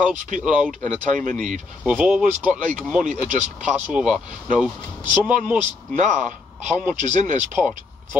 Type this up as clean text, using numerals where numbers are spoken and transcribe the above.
Helps people out in a time of need. We've always got like money to just pass over. Now, someone must know how much is in this pot.